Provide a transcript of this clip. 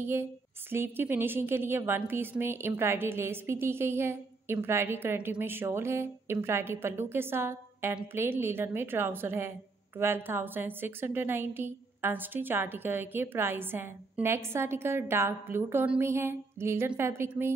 लिए। स्लीव की फिनिशिंग के लिए वन पीस में एम्ब्रॉयडरी लेस भी दी गई है। एम्ब्रॉयडरी करंटी में शॉल है, एम्ब्रॉयडरी पल्लू के साथ and plane linen में ट्राउज़र है। 12,690 अनस्टिच आर्टिकल के प्राइस हैं। Next article dark blue tone में है, लीलन फैब्रिक में।